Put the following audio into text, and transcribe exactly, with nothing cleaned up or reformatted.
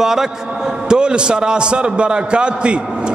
مبارک ټول سراسر برکات دي.